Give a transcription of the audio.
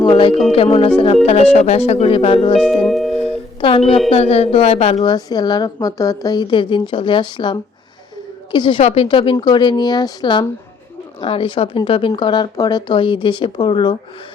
আলাইকুম, কেমন আছেন আপনারা সবাই? আশা করি ভালো আছেন। তো আমি আপনাদের দোয়ায় ভালো আছি, আল্লাহর রহমতে। তো ঈদের দিন চলে আসলাম, কিছু শপিং টপিং করে নিয়ে আসলাম। আর এই শপিং টপিং করার পরে তো ঈদ এসে পড়লো।